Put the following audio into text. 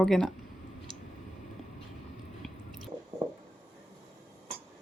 ಹೊಗೆನ.